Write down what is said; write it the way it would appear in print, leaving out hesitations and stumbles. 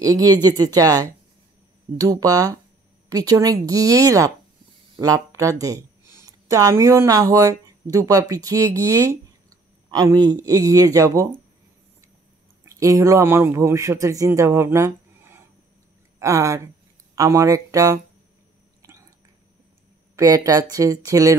এগিয়ে যেতে চায়, দু পা পিছনে গিয়েই লাফটা দেয়। তো আমিও না হয় দু পা পিছিয়ে গিয়েই আমি এগিয়ে যাব। এই হলো আমার ভবিষ্যতের চিন্তাভাবনা। আর আমার একটা পেট আছে, ছেলের।